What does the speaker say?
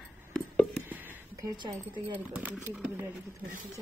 फिर चाय की तैयारी कर दी थी, क्योंकि डैडी की थोड़ी सी।